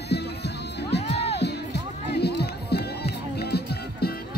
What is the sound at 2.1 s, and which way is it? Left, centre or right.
Music, left.